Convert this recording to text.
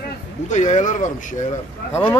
Burada yayalar varmış, yayalar. Tamam.